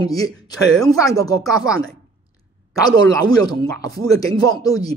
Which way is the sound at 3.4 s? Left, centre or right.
Centre.